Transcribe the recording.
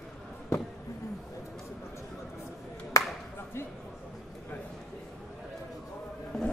Parti.